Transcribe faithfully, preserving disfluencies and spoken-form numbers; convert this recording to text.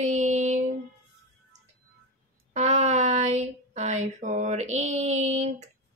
I, I for ink.